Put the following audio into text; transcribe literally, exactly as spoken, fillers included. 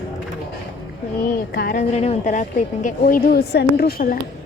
ಈ ಕಾರ್ ಅಂದ್ರೇ ಒಂಥರ ಆಗ್ತೈತೆ ನನಗೆ. ಓ, ಇದು ಸನ್ ರೂಫ್ ಅಲ್ಲ.